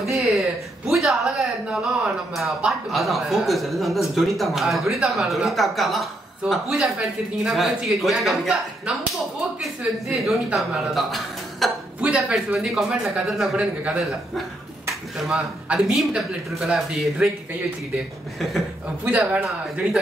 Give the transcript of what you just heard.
வந்து பூஜா அழகா இருந்தாலும் நம்ம பாட்டு அதான் ஃபோக்கஸ் எல்லாம் வந்து ஜொனிதா மேல. ஜொனிதா மேல தான். ஜொனிதா அக்கா தான். சோ பூஜா ஃபேன்ஸ் இருக்கீங்கன்னா கோச்சிக்காதீங்க. நம்ம ஃபோக்கஸ் வந்து ஜோனிதா மேல தான். பூஜா ஃபேன்ஸ் வந்து கமெண்ட்ல கதறினா கூட எனக்கு கதை இல்ல தெரியுமா? அது மீம் டெம்ப்ளேட் இருக்குல்ல, அப்படி ட்ரேக் கை வச்சுக்கிட்டு பூஜா வேணாம் ஜொனிதா.